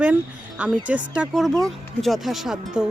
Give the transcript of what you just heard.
আমি চেষ্টা করব যথাসাধ্য।